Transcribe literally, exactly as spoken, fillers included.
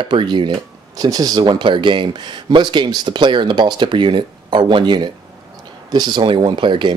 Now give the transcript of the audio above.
Stepper unit. Since this is a one-player game, most games the player and the ball stepper unit are one unit. This is only a one-player game.